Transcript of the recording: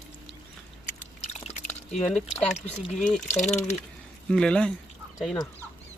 ఇవన్నీ cat fish, ఇవి China ఇవి. ఇంగ్లీలా? చైనా.